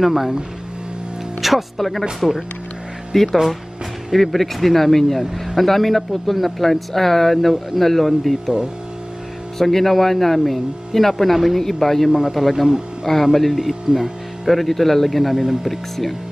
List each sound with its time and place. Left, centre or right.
0.0 s speech: centre
1.4 s speech: centre
4.1 s speech: centre
9.6 s speech: centre
12.1 s speech: centre
12.4 s speech: centre
14.4 s speech: centre